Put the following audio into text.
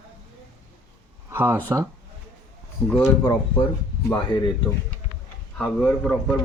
हा असा गर प्रॉपर बाहेर येतो. हा गर प्रॉपर.